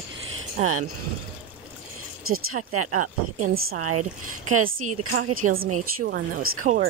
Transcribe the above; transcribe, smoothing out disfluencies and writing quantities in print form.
To tuck that up inside, because see, the cockatiels may chew on those cords.